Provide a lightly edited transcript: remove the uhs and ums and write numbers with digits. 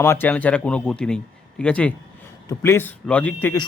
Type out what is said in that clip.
আমার চ্যানেল ছাড়া কোনো গতি নেই, ঠিক আছে? তো প্লিজ লজিক থেকে।